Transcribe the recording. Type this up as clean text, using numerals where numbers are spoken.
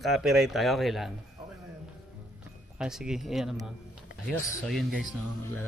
Copyright tayo, okay lang. Okay na yan. Ah, sige, ayan naman. Ayos. So yun guys, no,